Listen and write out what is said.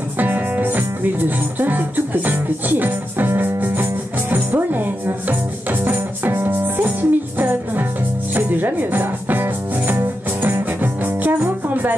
1200 tonnes, c'est tout petit petit. Bollène, 7000 tonnes, c'est déjà mieux ça. Caveau.